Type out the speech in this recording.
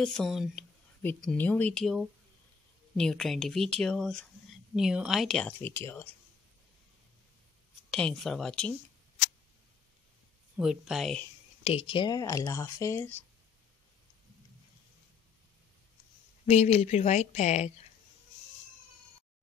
You soon with new video, new trendy videos, new ideas videos. Thanks for watching. Goodbye. Take care. Allah Hafiz. We will be right back.